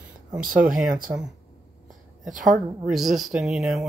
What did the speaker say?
I'm so handsome. It's hard resisting, you know,